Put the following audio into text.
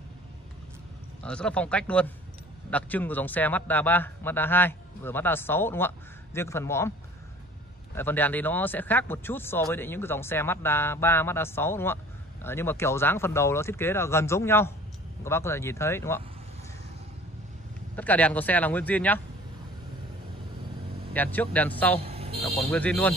Rất là phong cách luôn. Đặc trưng của dòng xe Mazda 3, Mazda 2 rồi Mazda 6 đúng không ạ? Riêng cái phần mõm, phần đèn thì nó sẽ khác một chút so với những cái dòng xe Mazda 3, Mazda 6 đúng không ạ? Nhưng mà kiểu dáng phần đầu nó thiết kế là gần giống nhau, các bác có thể nhìn thấy đúng không ạ? Tất cả đèn của xe là nguyên zin nhá. Đèn trước, đèn sau là còn nguyên zin luôn.